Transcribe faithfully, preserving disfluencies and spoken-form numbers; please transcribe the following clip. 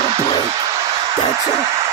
Break. That's a